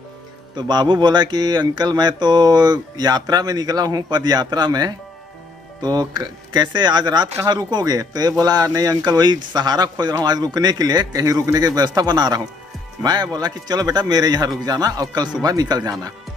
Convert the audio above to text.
तो बाबू बोला कि अंकल मैं तो यात्रा में निकला हूँ, पद यात्रा में, तो कैसे आज रात कहाँ रुकोगे? तो ये बोला नहीं अंकल वही सहारा खोज रहा हूँ आज रुकने के लिए, कहीं रुकने की व्यवस्था बना रहा हूँ। मैं बोला कि चलो बेटा मेरे यहाँ रुक जाना और कल सुबह निकल जाना।